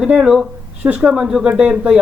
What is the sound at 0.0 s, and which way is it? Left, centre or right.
Speech, centre.